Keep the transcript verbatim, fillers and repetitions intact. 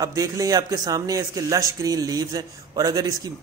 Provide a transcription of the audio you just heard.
अब देख लें, ये आपके सामने है, इसके lush green leaves हैं और अगर इसकी।